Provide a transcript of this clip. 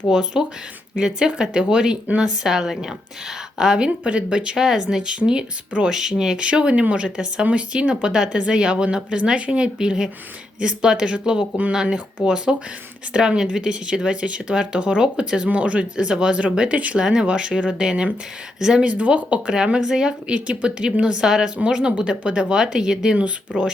послуг для цих категорій населення. А він передбачає значні спрощення. Якщо ви не можете самостійно подати заяву на призначення пільги зі сплати житлово-комунальних послуг з травня 2024 року, це зможуть за вас зробити члени вашої родини. Замість двох окремих заяв, які потрібно зараз, можна буде подавати єдину спрощену.